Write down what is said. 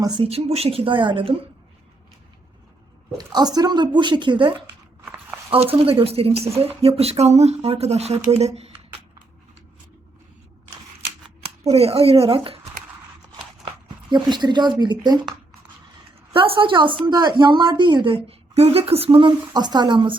İçin bu şekilde ayarladım. Astarım da bu şekilde. Altını da göstereyim size. Yapışkanlı arkadaşlar, böyle burayı ayırarak yapıştıracağız birlikte. Ben sadece aslında yanlar değil de gövde kısmının astarlanması.